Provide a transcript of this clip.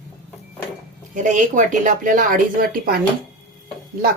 ह्याला एक वाटीला आपल्याला 2.5 वाटी पाणी लागतं.